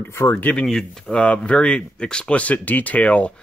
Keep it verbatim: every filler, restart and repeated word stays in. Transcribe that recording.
for giving you uh, very explicit detail.